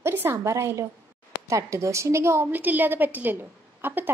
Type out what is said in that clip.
ഒരു സാമ്പാറായാലോ? തട്ടുദോശ ഉണ്ടെങ്കിൽ ഓംലെറ്റ് ഇല്ലാതെ പറ്റില്ലല്ലോ. അപ്പൊ.